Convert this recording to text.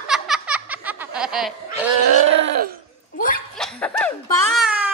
What? Bye.